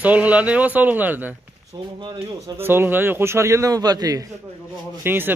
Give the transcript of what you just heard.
Sovliqlardan yo'q, sovliqlardan. Sovliqlari yo'q, Sardor. Sovliqlar yo'q. Qo'chqor keldimi bu partiyaga? Keyingi.